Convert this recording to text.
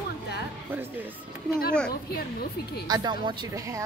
Want that? What is this? You want what? He had a Mophie case. I don't want you to have.